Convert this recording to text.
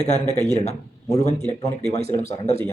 കുറ്റക്കാരന്റെ കയ്യിലുള്ള മുഴുവൻ electronic ഡിവൈസുകളും surrender ചെയ്യാം.